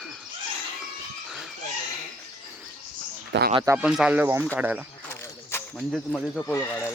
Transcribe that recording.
तर आता आपण चाललोय बॉम्ब काढायला, म्हणजेच मध्येचं पोल काढायला.